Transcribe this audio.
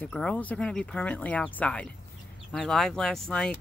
The girls are going to be permanently outside. My live last night,